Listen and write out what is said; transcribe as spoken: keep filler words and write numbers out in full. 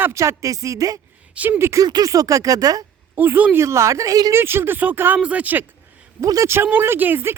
Caddesi'ydi. Şimdi Kültür Sokak adı. Uzun yıllardır, elli üç yıldır sokağımız açık. Burada çamurlu gezdik.